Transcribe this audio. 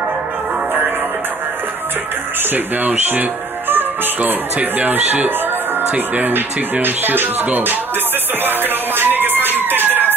Take down shit. Let's go. Take down shit. Take down, we take down shit. Let's go. The system locking on my niggas, how you think that I